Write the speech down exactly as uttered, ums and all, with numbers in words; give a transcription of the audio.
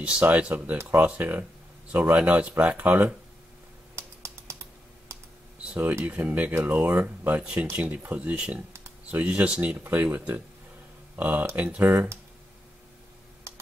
Size of the crosshair. So right now it's black color. So you can make it lower by changing the position. So you just need to play with it. Uh, enter.